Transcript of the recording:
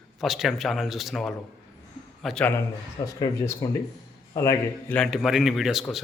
First time channel చూస్తున్న వాళ్ళు మా ఛానల్ని సబ్స్క్రైబ్ చేసుకోండి. అలాగే ఇలాంటి మరిన్ని వీడియోస్ కోసం.